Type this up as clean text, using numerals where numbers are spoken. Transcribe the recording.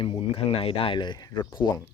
หมุนข้างในได้เลย รถพ่วง